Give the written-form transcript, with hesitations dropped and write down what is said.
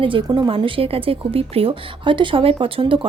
যে কোনো মানুষের কাছে খুবই প্রিয়, হয়তো সবাই পছন্দ করে।